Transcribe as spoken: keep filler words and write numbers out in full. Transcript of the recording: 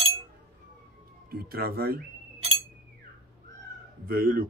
de travail, veillez le.